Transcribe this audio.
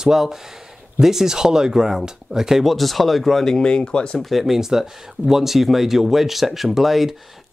Well. This is hollow ground. Okay, what does hollow grinding mean? Quite simply, it means that once you've made your wedge section blade,